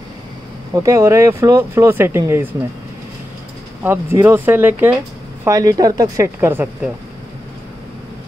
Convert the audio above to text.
Okay, और ये flow setting है, इसमें आप 0 से लेके 5 लीटर तक सेट कर सकते हो।